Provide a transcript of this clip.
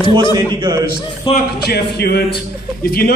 Towards the end he goes, "Fuck Jeff Hewitt. If you know